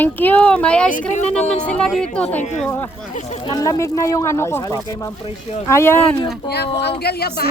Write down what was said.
Thank you. May ice cream na naman sila dito. Thank you. Lamlamig na yung ano ko. Galing kay Ma'am Precious. Ayan.